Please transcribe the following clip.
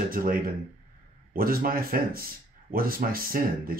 Said to Laban, "What is my offense? What is my sin that